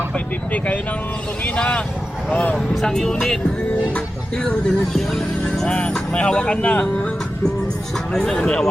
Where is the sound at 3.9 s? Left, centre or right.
Centre.